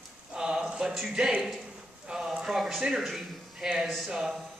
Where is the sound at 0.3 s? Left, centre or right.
Centre.